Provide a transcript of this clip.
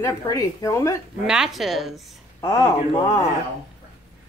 Isn't that pretty helmet? Matches. Oh, my.